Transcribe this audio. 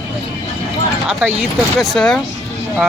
आता इथं कसं.